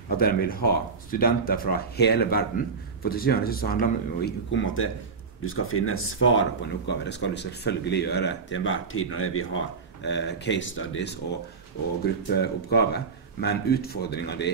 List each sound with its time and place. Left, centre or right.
0.2 s speech: left
12.3 s speech: left